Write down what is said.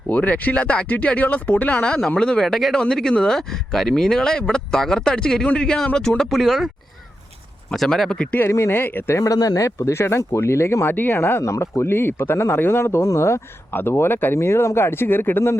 ഒരു രക്ഷയില്ലാത്ത ആക്ടിവിറ്റി അടിയുള്ള സ്പോട്ടിലാണ് നമ്മളിന്ന് വേട്ടയ്ക്കായിട്ട് വന്നിരിക്കുന്നത്. കരിമീനുകളെ ഇവിടെ തകർത്തടിച്ച് കയറ്റിക്കൊണ്ടിരിക്കുകയാണ് നമ്മുടെ ചൂണ്ടപ്പുലികൾ. മച്ചന്മാരെ, അപ്പോൾ കിട്ടിയ കരിമീനെ എത്രയും പെട്ടെന്ന് തന്നെ പ്രതീക്ഷേട്ടൻ കൊല്ലിയിലേക്ക് മാറ്റുകയാണ്. നമ്മുടെ കൊല്ലി ഇപ്പോൾ തന്നെ നിറയുമെന്നാണ് തോന്നുന്നത്. അതുപോലെ കരിമീനുകൾ നമുക്ക് അടിച്ച് കയറി കിട്ടുന്നുണ്ട്.